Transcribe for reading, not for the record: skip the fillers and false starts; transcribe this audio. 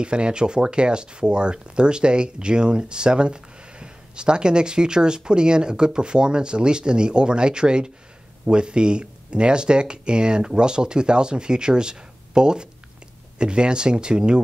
Financial forecast for Thursday, June 7th. Stock index futures putting in a good performance, at least in the overnight trade, with the NASDAQ and Russell 2000 futures both advancing to new